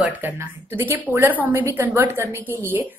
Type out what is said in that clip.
करना है। तो देखिए पोलर फॉर्म में भी कन्वर्ट करने के लिए